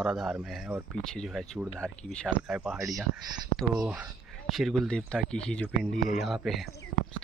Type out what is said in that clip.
धौराधार में है और पीछे जो है चूड़धार की विशालकाय पहाड़ियाँ। तो शिरगुल देवता की ही जो पिंडी है यहाँ पे है।